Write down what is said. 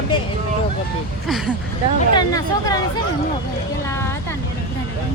અત્યારના છોકરાને છે ને નો ગમે. પેલા હતા ને એને બધાને.